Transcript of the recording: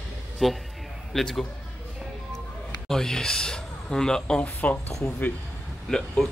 Bon, let's go. Oh yes, on a enfin trouvé la haute.